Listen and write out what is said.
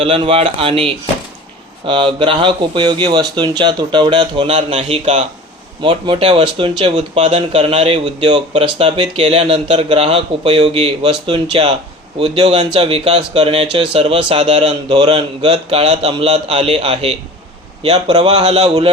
चलनवाढ आणि ग्राहक उपयोगी वस्तूंच्या तुटवड्यात होणार नाही का? मोठमोठ्या वस्तूंचे उत्पादन करणारे उद्योग प्रस्थापित केल्यानंतर ग्राहक उपयोगी वस्तूंच्या उद्योगांचा विकास करण्याचे सर्वसाधारण धोरण गत काळात अंमलात आले आहे. या प्रवाहाला उलट.